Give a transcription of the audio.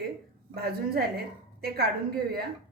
भाजून झाले ते काढून घेऊया.